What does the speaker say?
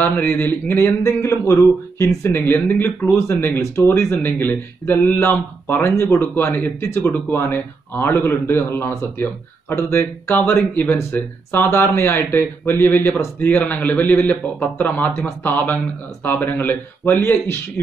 രീതിയിൽ ഇങ്ങനെ എന്തെങ്കിലും ഒരു ഹിന്റ്സ് ഉണ്ടെങ്കിൽ, എന്തെങ്കിലും ക്ലൂസ് ഉണ്ടെങ്കിൽ, സ്റ്റോറീസ് ഉണ്ടെങ്കിൽ ഇതെല്ലാം പറഞ്ഞു കൊടുക്കുവാൻ, എത്തിച്ചു കൊടുക്കുവാൻ ആളുകളുണ്ട് എന്നുള്ളതാണ് സത്യം. അടുത്തത് കവറിങ് ഇവന്റ്സ്. സാധാരണയായിട്ട് വലിയ വലിയ പ്രസിദ്ധീകരണങ്ങൾ, വലിയ വലിയ പത്രമാധ്യമ സ്ഥാപനങ്ങൾ വലിയ